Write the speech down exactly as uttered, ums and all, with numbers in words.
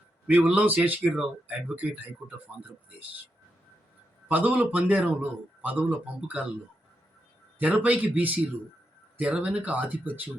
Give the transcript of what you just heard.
Me Ullam Seshagiri Rao, Advocate, High Court of Andhra Pradesh. పదవుల పందేరంలో, పదవుల పంపకాల్లో తెరపైకి బీసీలు, తెర వెనుక ఆధిపత్యం.